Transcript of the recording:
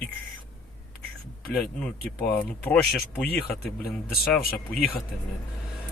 І, блядь, ну, типа, ну проще ж поїхати, блін, дешевше поїхати, блін.